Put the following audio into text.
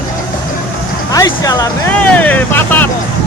I শালা রে বাতাস।